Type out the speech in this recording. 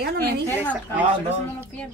Ya no me dije. Ah, no.